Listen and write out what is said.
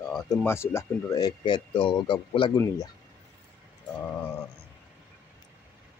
Termasuklah kenderae kereto gapo lagu ni ya.